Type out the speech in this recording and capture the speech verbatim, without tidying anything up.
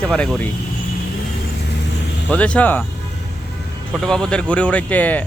পারে ঘুড়ি, বুঝেছ? ছোট বাবুদের ঘুড়ি উড়াইতে।